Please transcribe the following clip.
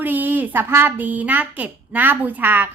รีสภาพดีน่าเก็บน่าบูชา